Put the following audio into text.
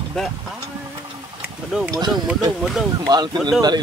Ba. Madhow, madhow, madhow, madhow. Maalintii. Madhow.